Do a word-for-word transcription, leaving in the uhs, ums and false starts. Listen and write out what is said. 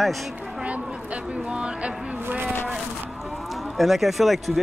Nice. Make friends with everyone, everywhere. And like I feel like today.